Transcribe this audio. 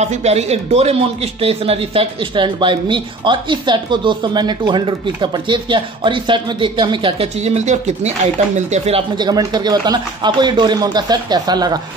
काफी प्यारी एक डोरेमोन की stationery set stand by me. और इस सेट को दोस्तों मैंने 200 रुपीज का परचेज किया। और इस सेट में देखते हैं हमें क्या क्या चीजें मिलती है और कितनी आइटम मिलती है। फिर आप मुझे कमेंट करके बताना आपको ये डोरेमोन का सेट कैसा लगा।